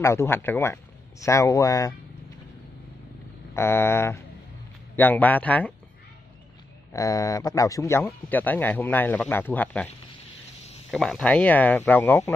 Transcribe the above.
Đầu thu hoạch rồi các bạn. Sau gần 3 tháng bắt đầu xuống giống cho tới ngày hôm nay là bắt đầu thu hoạch rồi. Các bạn thấy rau ngót.